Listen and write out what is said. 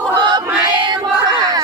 হোক মায়ের উপহার।